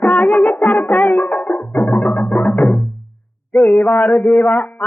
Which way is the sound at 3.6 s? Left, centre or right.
Left.